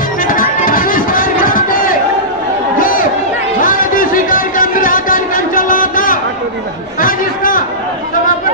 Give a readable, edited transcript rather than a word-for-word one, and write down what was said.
इस कार्यक्रम के जो 12 दिवसीय कार्यक्रम, बिरहा कार्यक्रम चल रहा था, आज इसका समापन।